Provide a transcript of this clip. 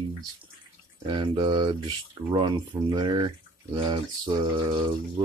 And just run from there. That's a